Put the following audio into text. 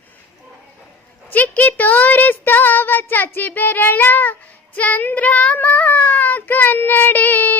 ಚಿಕ್ಕಿ ತೋರಿಸ್ತಾವ ಚಾಚಿ ಬೆರಳ ಚಂದ್ರಮ ಕನ್ನಡಿ.